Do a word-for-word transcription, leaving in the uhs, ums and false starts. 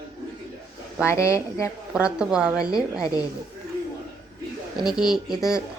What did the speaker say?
വരയുടെ പുറത്ത് പോവല് വരയിൽ. എനിക്ക് ഇത്.